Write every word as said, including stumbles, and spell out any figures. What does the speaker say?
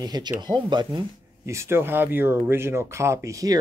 You hit your home button, you still have your original copy here.